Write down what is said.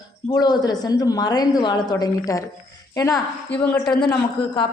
பூலோகத்தில் சென்று மறைந்து வாழ தொடங்கிட்டார். ஏன்னா இவங்ககிட்டருந்து நமக்கு.